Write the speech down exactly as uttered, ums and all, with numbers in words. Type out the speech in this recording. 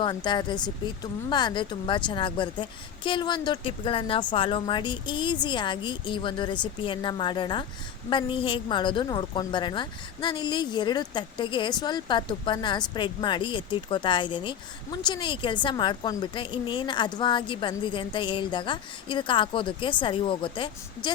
ಅಂತ ರೆಸಿಪಿ ತುಂಬ ಅಂದರೆ ತುಂಬ ಚೆನ್ನಾಗಿ ಬರುತ್ತೆ. ಕೆಲವೊಂದು ಟಿಪ್ಗಳನ್ನು ಫಾಲೋ ಮಾಡಿ ಈಸಿಯಾಗಿ ಈ ಒಂದು ರೆಸಿಪಿಯನ್ನು ಮಾಡೋಣ. ಬನ್ನಿ, ಹೇಗೆ ಮಾಡೋದು ನೋಡ್ಕೊಂಡು ಬರೋಣ. ನಾನಿಲ್ಲಿ ಎರಡು ತಟ್ಟೆಗೆ ಸ್ವಲ್ಪ ತುಪ್ಪನ ಸ್ಪ್ರೆಡ್ ಮಾಡಿ ಎತ್ತಿಟ್ಕೋತಾ ಇದ್ದೀನಿ. ಮುಂಚೆನೇ ಈ ಕೆಲಸ ಮಾಡ್ಕೊಂಡ್ಬಿಟ್ರೆ ಇನ್ನೇನು ಹದವಾಗಿ ಬಂದಿದೆ ಅಂತ ಹೇಳಿದಾಗ ಇದಕ್ಕೆ ಹಾಕೋದಕ್ಕೆ ಸರಿ ಹೋಗುತ್ತೆ. ಜಸ್ಟ್.